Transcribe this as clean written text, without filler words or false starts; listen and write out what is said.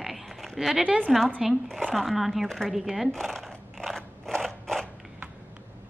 Okay, but it is melting. It's melting on here pretty good.